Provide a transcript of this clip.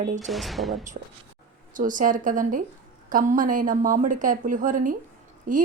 Ready చేసుకోవచ్చు. చూశారు కదండి కమ్మనైన మామిడికాయ పులిహోరని. ఈ